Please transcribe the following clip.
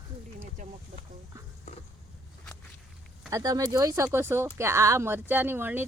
આ તમે જોઈ શકો છો કે આ મરચાંની વણણી.